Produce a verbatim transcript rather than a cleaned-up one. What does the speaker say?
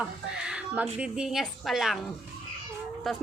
Magdidingas pa lang. Tapos.